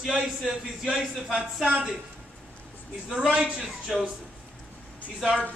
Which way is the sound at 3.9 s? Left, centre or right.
Centre.